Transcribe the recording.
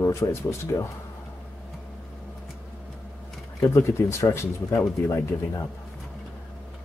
Which way it's supposed to go. I could look at the instructions, but that would be like giving up.